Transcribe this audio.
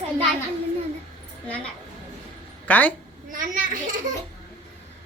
काय? नाना.